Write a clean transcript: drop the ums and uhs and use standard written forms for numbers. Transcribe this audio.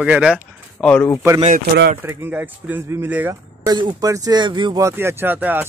वगैरह, और ऊपर में थोड़ा ट्रैकिंग का एक्सपीरियंस भी मिलेगा। ऊपर से व्यू बहुत ही अच्छा आता है।